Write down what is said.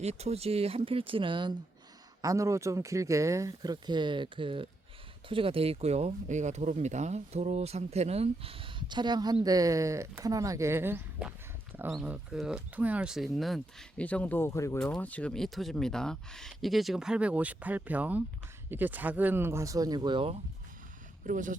이 토지 한 필지는 안으로 좀 길게 그렇게 그 토지가 돼 있고요. 여기가 도로입니다. 도로 상태는 차량 한 대 편안하게 통행할 수 있는 이 정도 거리고요. 지금 이 토지입니다. 이게 지금 858평. 이게 작은 과수원이고요. 그리고 저